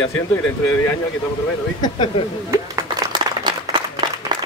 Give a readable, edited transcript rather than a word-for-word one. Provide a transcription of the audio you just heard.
Haciendo y dentro de 10 años aquí estamos otra vez, ¿lo veis?